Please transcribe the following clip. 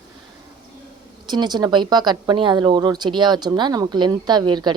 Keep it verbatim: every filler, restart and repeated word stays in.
சின்ன சின்ன பைப்பாக கட் பண்ணி அதில் ஒரு ஒரு செடியாக வச்சோம்னா நமக்கு லென்த்தாக வேர் கிடைக்கும்.